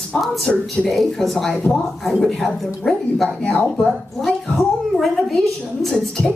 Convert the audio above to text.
Sponsored today because I thought I would have them ready by now, but like home renovations, it's taken.